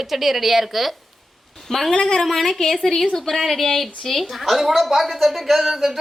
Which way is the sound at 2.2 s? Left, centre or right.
Centre.